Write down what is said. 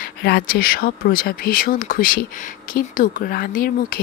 রাজ্যের সব প্রজা ভীষণ খুশি, কিন্তু রানীর মুখে।